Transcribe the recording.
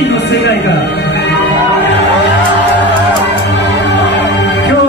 の世界が。今日。